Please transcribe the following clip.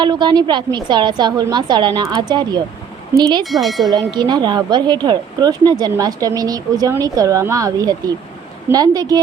તાલુકાની પ્રાથમિક શાળા સાહોલમાં શાળાના આચાર્ય નિલેશભાઈ સોલંકીના રાહબર હેઠળ કૃષ્ણ જન્માષ્ટમીની ઉજવણી કરવામાં આવી હતી. નંદ ઘેર.